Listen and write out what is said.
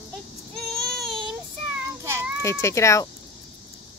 Extreme. Okay. Okay, take it out.